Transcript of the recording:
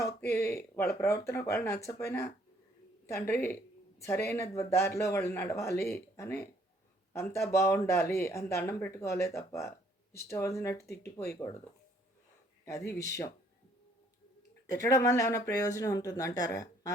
వాళ్ళ ప్రవర్తన వాళ్ళు నచ్చపోయినా తండ్రి సరైన దారిలో వాళ్ళు నడవాలి అని, అంతా బాగుండాలి అని దండం పెట్టుకోవాలే తప్ప ఇష్టం వచ్చినట్టు తిట్టిపోయకూడదు. అది విషయం. తిట్టడం వల్ల ఏమైనా ప్రయోజనం ఉంటుందంటారా?